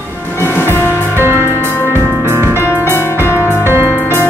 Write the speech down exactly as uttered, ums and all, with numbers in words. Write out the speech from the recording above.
(no speech)